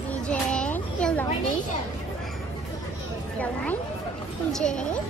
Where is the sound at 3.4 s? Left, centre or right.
Centre.